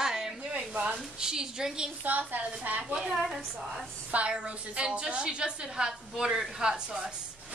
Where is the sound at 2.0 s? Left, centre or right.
Right.